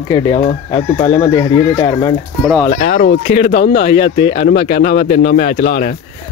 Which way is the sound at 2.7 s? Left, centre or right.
Left.